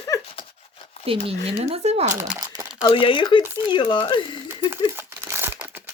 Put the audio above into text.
Ти Мінні не називала. Але я її хотіла.